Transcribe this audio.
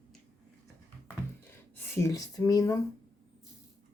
Сіль з тміном.